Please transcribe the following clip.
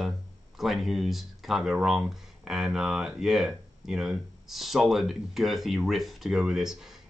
Glenn Hughes, can't go wrong. And yeah, you know, solid girthy riff to go with this.